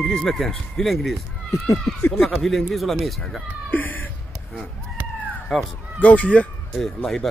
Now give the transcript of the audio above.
الإنجليز ما كانش في الإنجليز والله في الإنجليز والله ما يسعى كاع. ها اغزر. قوشيه. إيه الله يبارك.